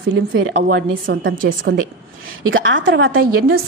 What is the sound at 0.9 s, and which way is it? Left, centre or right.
Speech, right.